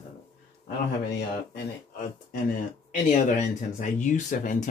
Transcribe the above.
I don't have any other antennas. I used to have antennas.